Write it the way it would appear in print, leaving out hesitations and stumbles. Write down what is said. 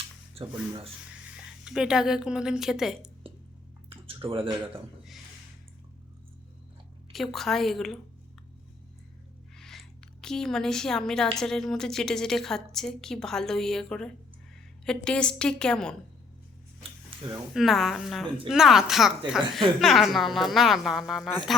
চ্যবনপ্রাশ। তুমি এটা আগে কোনোদিন খেতে? ছোটোবেলাতে খেতাম। কেউ খায় এগুলো? কি মানে সে আমের আচারের মধ্যে চেটে চেটে খাচ্ছে, কি ভালো ইয়ে করে। এর টেস্ট ঠিক কেমন? না না না, থাক থাক, না না না না না না না, থাক।